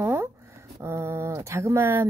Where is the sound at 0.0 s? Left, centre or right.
Right.